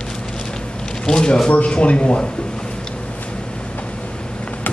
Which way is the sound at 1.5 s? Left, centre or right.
Left.